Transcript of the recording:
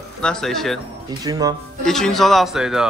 那谁先？怡君吗？怡君抽到谁的？